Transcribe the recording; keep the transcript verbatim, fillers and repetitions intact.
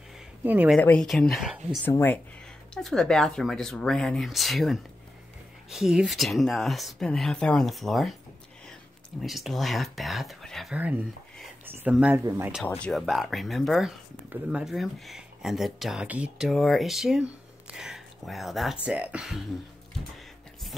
Anyway, that way he can lose some weight. That's where the bathroom I just ran into and heaved and uh, spent a half hour on the floor. Anyway, just a little half bath, whatever. And this is the mudroom I told you about, remember? Remember the mudroom? And the doggy door issue? Well, that's it. That's the